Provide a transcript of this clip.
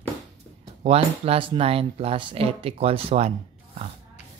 1 plus 9 plus 8 equals 1.